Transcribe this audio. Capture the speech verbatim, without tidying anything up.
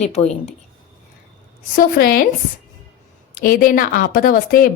వెళ్ళిపోయింది. So friends, ఏదైనా ఆపద వస్తే.